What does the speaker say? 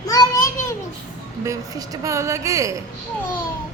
Baby ফিশটা ভালো লাগে?